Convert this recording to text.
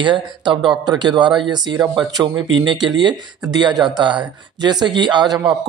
है तब डॉक्टर के द्वारा ये सिरप बच्चों में पीने के लिए दिया जाता है। जैसे कि आज हम आपको।